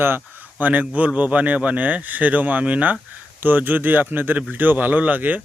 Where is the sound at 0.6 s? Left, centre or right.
Right.